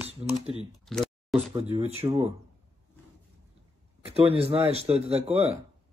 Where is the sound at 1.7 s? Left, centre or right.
Centre.